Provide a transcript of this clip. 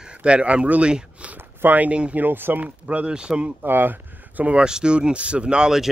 That I'm really finding, you know, some brothers, some of our students of knowledge.